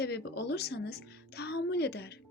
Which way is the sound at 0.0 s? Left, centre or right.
Left.